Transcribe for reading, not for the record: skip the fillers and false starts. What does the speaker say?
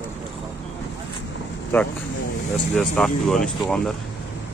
Так, Мерседестин арткы көрүнүшү, туугандар.